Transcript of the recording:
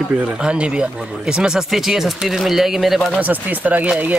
Pair है। हाँ जी भैया, इसमें सस्ती चाहिए सस्ती भी मिल जाएगी मेरे पास में, सस्ती इस तरह की आएगी।